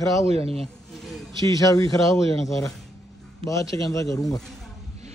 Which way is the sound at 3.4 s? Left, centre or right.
Centre.